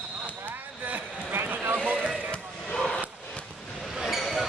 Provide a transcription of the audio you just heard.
Brandon L. Holder.